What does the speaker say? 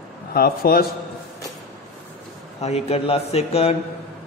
हा फर्स्ट, हा इकडला सेकंड.